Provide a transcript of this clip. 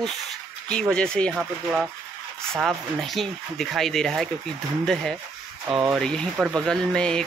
उसकी वजह से यहाँ पर थोड़ा साफ नहीं दिखाई दे रहा है क्योंकि धुंध है। और यहीं पर बगल में एक